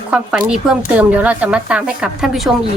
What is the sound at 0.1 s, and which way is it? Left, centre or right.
Speech, centre.